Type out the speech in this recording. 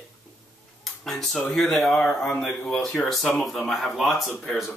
And so here they are on the, well, here are some of them. I have lots of pairs of